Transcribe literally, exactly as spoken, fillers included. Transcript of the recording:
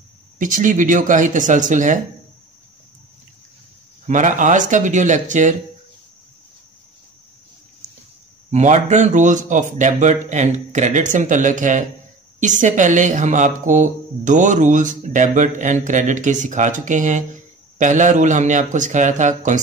पिछली वीडियो का ही तसलसल है। हमारा आज का video lecture modern rules of debit and credit से मुतल्लिक है। इससे पहले हम आपको दो rules debit and credit के सिखा चुके हैं। पहला रूल हमने आपको सिखाया था।